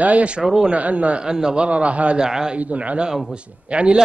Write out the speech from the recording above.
لا يشعرون أن ضرر هذا عائد على أنفسهم، يعني لا.